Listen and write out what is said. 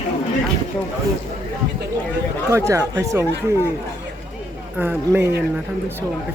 ก็จะไปส่งที่ เมนนะท่านผู้ชมไป